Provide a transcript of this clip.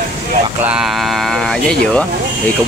hoặc là vé giữa thì cũng.